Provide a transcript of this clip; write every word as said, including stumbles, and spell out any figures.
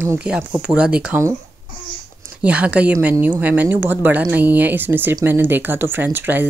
हूँ कि आपको पूरा दिखाऊं। यहाँ का ये मेन्यू है, मेन्यू बहुत बड़ा नहीं है, इसमें सिर्फ मैंने देखा तो फ्रेंच फ्राइज।